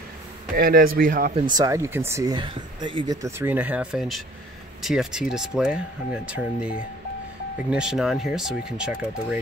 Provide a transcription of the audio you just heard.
And as we hop inside, you can see that you get the 3.5-inch TFT display. I'm going to turn the ignition on here so we can check out the radio.